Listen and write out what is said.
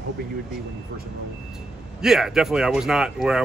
Hoping you would be when you first enrolled? Yeah, definitely. I was not where I